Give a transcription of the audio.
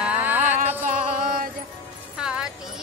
बाज।